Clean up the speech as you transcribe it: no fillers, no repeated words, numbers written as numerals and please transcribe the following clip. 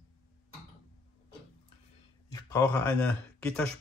Ich brauche eine Gitterspule.